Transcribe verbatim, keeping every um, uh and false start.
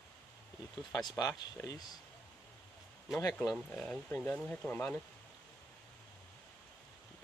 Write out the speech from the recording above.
E tudo faz parte, é isso. Não reclama, é, a gente aprender a não reclamar, né?